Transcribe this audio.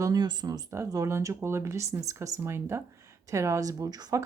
Zorlanıyorsunuz da. Zorlanacak olabilirsiniz Kasım ayında Terazi burcu. Fakat